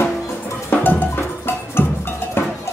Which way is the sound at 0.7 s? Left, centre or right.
Left.